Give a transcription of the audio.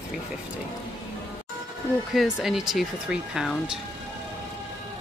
3.50. Walkers only 2 for £3.